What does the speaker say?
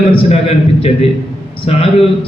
మనిషిలాగా అనిపించేది. సారు.